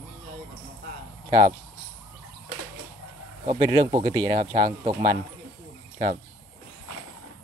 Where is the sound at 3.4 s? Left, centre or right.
Right.